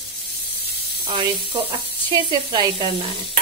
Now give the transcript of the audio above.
और इसको अच्छे से फ्राई करना है।